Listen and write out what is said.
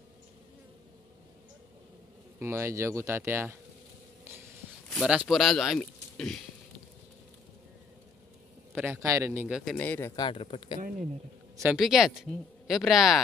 मग जगू तात्या बराच पोरा आजो आम्ही. पर्या काय रे निघ का नाही रे, काढ रे पटकन. संपी क्यात हे प्रा.